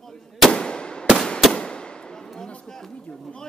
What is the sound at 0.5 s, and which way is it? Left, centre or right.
Firecracker, left.